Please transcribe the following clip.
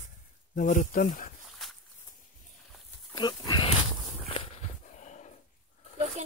Den var rutten.